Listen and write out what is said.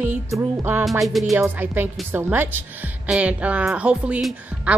Me through my videos. I thank you so much, and hopefully I